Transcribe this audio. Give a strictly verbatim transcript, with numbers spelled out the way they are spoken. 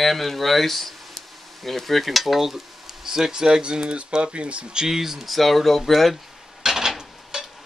Salmon and rice. I'm gonna freaking fold six eggs into this puppy and some cheese and sourdough bread.